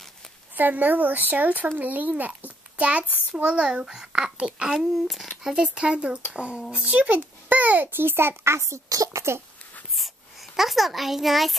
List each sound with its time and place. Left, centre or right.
0.6 s a child's voice: right; by 4.8 s centre
5.0 s speech: centre
5.5 s a child's voice: centre; by 8.5 s right
8.5 s a woman's voice: right
9.9 s a sound: centre